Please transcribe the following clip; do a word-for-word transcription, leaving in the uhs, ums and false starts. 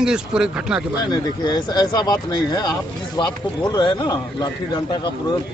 इस पूरे घटना के बारे में? नहीं, देखिए, ऐसा ऐसा बात नहीं है। आप जिस बात को बोल रहे हैं ना, लाठी डंडा का प्रयोग।